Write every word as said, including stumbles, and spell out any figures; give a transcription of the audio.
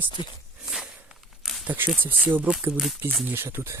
Так що це всі обробки будуть пізніше тут.